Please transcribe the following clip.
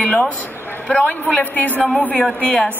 Πρώην βουλευτής νομού Βοιωτίας.